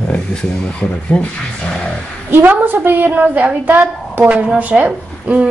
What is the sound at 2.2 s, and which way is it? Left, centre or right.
A woman's voice, right.